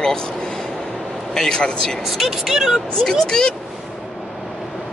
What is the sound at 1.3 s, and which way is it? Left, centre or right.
Speech, centre.